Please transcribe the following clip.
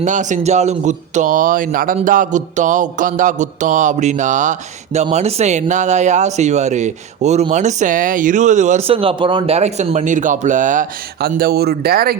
என்ன செஞ்சாலும் குத்தம், நடந்தா குத்தம், உட்காந்தா குத்தம் அப்படின்னா இந்த மனுஷன் என்னதாயா செய்வார்? ஒரு மனுஷன் 20 வருஷங்க அப்புறம் டைரக்ஷன் பண்ணியிருக்காப்புல. அந்த ஒரு டைரக்ட்.